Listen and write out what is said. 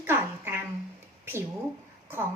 เกาะอยู่ตามผิวของ